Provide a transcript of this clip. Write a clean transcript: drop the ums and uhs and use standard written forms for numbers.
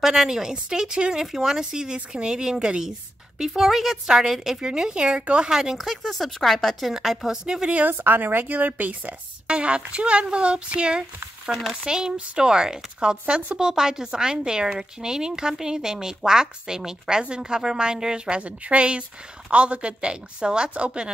But anyway, stay tuned if you want to see these Canadian goodies. Before we get started, if you're new here, go ahead and click the subscribe button. I post new videos on a regular basis. I have two envelopes here from the same store. It's called Scentsible by Design. They are a Canadian company. They make wax, they make resin cover minders, resin trays, all the good things. So let's open